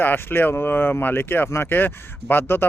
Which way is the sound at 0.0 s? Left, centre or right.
Left.